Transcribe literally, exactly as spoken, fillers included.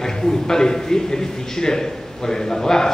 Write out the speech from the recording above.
Alcuni paletti è difficile poi lavorare.